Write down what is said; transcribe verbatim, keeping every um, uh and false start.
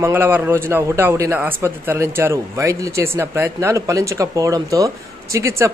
మంగళవారం రోజున హుటాహుటిన ఆసుపత్రి తరలించారు. వైద్యులు చేసిన ప్రయత్నాలు ఫలించకపోవడంతో చికిత్స.